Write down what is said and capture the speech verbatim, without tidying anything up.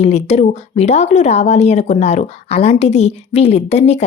వీళ్ళిద్దరూ విడాకులు రావాలి అనుకున్నారు. అలాంటిది వీళ్ళిద్దరినీ.